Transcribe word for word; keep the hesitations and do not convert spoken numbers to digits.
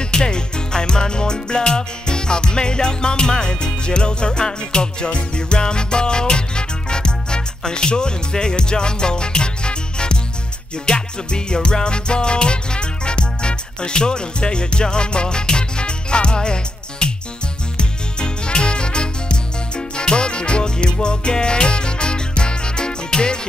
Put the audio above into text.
Hesitate, I man won't bluff. I've made up my mind. Jealous or handcuff, just be Rambo. And show them say you're Jumbo. You got to be a Rambo. And show them say you're Jumbo. Oh yeah. Boogie, woogie, woogie. I'm taking.